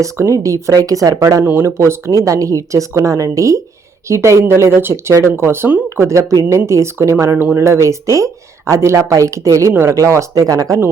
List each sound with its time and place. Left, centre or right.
0.0 s a woman's voice: right
1.5 s a woman's voice: right
6.1 s a woman's voice: right